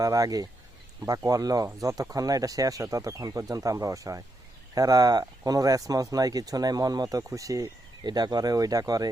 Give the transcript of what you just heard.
আগে বা করলো, যতক্ষণ না এটা শেষ হয় ততক্ষণ পর্যন্ত আমরা অসহায়। এরা কোনো রেসপন্স নাই, কিছু নাই, মন মতো খুশি, এটা করে ওইটা করে।